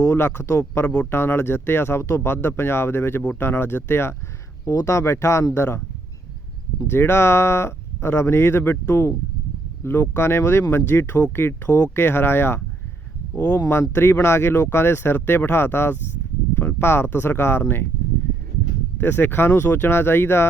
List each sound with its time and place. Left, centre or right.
0.2 s speech: left
2.3 s speech: left
4.6 s speech: left
6.8 s speech: left
8.9 s speech: left
9.8 s speech: left
10.6 s speech: left
13.3 s speech: left
13.7 s speech: left
18.9 s speech: left